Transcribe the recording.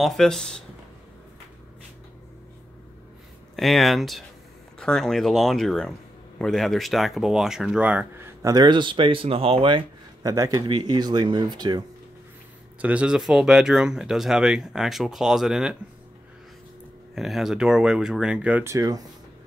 Office and currently the laundry room where they have their stackable washer and dryer. Now there is a space in the hallway that could be easily moved to. So this is a full bedroom. It does have a actual closet in it, and it has a doorway which we're going to go to.